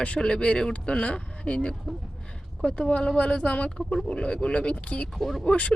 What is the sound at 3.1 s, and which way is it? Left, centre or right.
Speech, left.